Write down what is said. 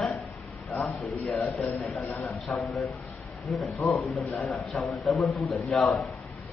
Đó, thì bây giờ ở trên này ta đã làm xong lên, nếu thành phố Hồ Chí Minh đã làm xong lên tới bến Phú Định rồi.